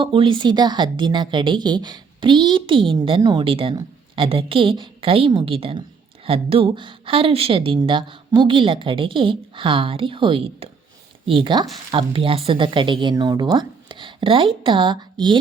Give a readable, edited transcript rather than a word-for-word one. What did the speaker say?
ಉಳಿಸಿದ ಹದ್ದಿನ ಕಡೆಗೆ ಪ್ರೀತಿಯಿಂದ ನೋಡಿದನು. ಅದಕ್ಕೆ ಕೈ ಮುಗಿದನು. ಹದ್ದು ಹರ್ಷದಿಂದ ಮುಗಿಲ ಕಡೆಗೆ ಹಾರಿ ಹೋಯಿತು. ಈಗ ಅಭ್ಯಾಸದ ಕಡೆಗೆ ನೋಡುವ. ರೈತ.